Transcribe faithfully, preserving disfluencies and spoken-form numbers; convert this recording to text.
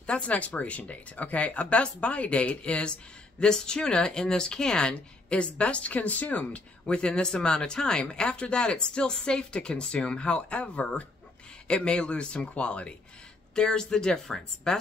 That's an expiration date, okay? A best by date is this tuna in this can is best consumed within this amount of time. After that, it's still safe to consume. However, it may lose some quality. There's the difference. Best